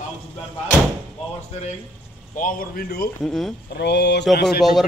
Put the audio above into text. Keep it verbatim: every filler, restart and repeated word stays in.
Tahun sembilan puluh empat, power steering, power window, Mm-mm. Double terus A C. power.